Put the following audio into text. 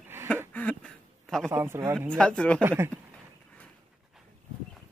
Chance rwmani. Chance rwmani.